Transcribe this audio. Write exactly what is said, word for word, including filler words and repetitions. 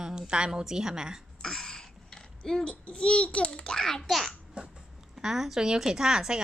大拇指係咪啊？唔要其他嘅。啊，仲要其他顏色。